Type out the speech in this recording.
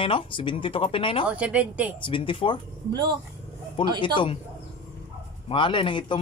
No? 70 to kapinay, no? Oh, 70. 74? Blue. Oh, itom. Full Itom. Mahal ng itom.